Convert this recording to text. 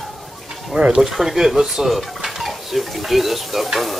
All right, looks pretty good. Let's see if we can do this without burning.